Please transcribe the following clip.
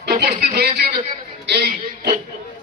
উপস্থিত হয়েছেন এই।